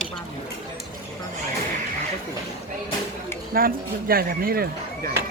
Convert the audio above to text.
บ้าน บ้านอะไรมันก็สวย ร้านใหญ่แบบนี้เลย ใหญ่